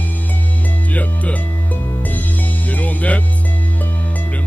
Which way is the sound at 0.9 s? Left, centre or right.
Left.